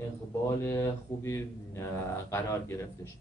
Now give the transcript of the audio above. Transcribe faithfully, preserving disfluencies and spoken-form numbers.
اقبال خوبی قرار گرفتش.